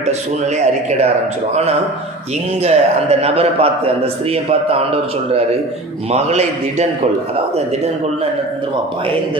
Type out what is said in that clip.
சூழ்நிலையை அறிக்கையிட ஆரம்பிச்சிடும். ஆனால் இங்கே அந்த நபரை பார்த்து, அந்த ஸ்திரீயை பார்த்து ஆண்டவர் சொல்கிறாரு, மகளை திடன் கொள். அதாவது திடன் கொள்னா என்ன தந்துருமா? பயந்து.